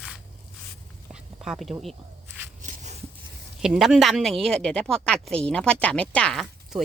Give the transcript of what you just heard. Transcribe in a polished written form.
พาไปดูอีก เห็นดำๆอย่างนี้เหอะเดี๋ยวจะพอกัดสีนะพ่อจ๋าแม่จ๋าสวย